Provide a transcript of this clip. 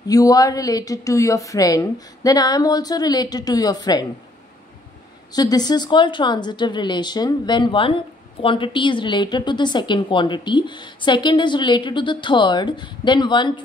You are related to your friend, then I am also related to your friend. So this is called transitive relation. When one quantity is related to the second quantity, second is related to the third, then one